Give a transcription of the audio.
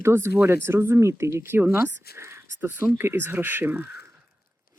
Дозволять зрозуміти, які у нас стосунки із грошима.